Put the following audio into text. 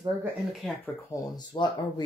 Virgo and Capricorns, what are we?